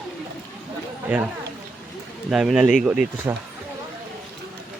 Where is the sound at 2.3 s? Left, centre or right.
Centre.